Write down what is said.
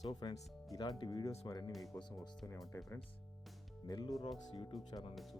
So friends, ఇలాంటి videos మరిన్ని మీకోసం వస్తూనే ఉంటాయి ఫ్రెండ్స్. నెల్లూరు రాక్స్ యూట్యూబ్ ఛానల్ని.